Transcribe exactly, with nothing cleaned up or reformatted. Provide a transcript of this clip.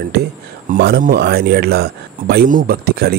అంటే మనము ఆయన ఎడల భయము భక్తి కలిగి.